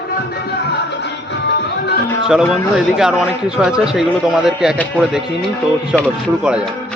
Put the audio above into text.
চলো বন্ধু, এদিকে আরো অনেক কিছু আছে, সেগুলো তোমাদেরকে এক এক করে দেখিয়ে নিই। তো চলো শুরু করা যাক।